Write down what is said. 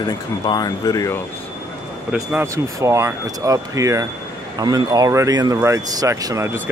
And combine videos, but it's not too far. It's up here. I'm already in the right section. I just